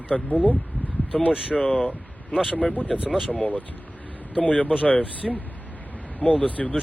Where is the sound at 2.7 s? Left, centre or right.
Left.